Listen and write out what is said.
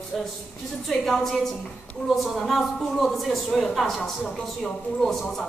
就是最高阶级部落首长。那部落的这个所有大小事哦，都是由部落首长。